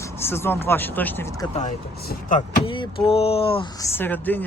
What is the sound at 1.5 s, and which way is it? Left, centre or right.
Speech, left.